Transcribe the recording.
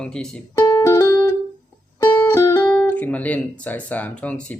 องที่ 10 ขึ้นมาเล่นสาย 3 ช่อง 10